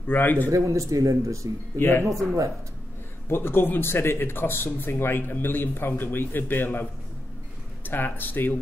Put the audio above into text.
Right. They've ruined the steel industry. They've got nothing left. But the government said it had cost something like £1 million a week to bail out Tata Steel.